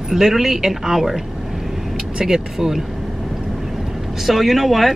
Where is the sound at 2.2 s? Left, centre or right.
Centre.